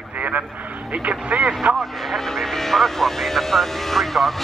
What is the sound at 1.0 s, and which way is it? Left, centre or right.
Speech, right.